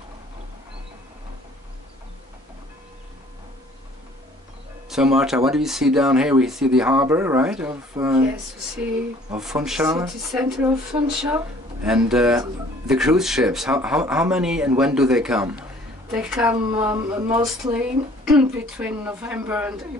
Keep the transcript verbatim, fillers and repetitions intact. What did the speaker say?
So Marta, what do we see down here? We see the harbor, right, of uh, Yes, you see of Funchal. City center of Funchal. And uh, the cruise ships. How, how how many and when do they come? They come um, mostly between November and